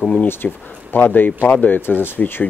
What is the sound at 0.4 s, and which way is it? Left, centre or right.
Speech, left.